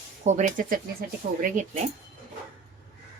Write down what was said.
खोबऱ्याच्या चटणीसाठी खोबरे घेतले.